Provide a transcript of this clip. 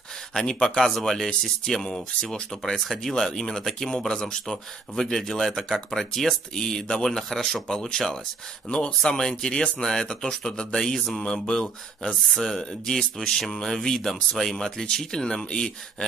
Они показывали систему всего, что происходило, именно таким образом, что выглядело это как протест и довольно хорошо получалось. Но самое интересное — это то, что дадаизм был с действующим видом своим отличительным, и